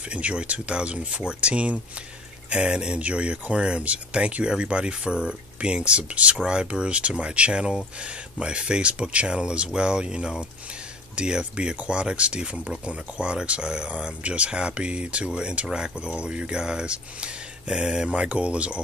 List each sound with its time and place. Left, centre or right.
0.1 s speech: right